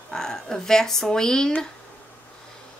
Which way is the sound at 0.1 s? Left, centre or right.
Centre.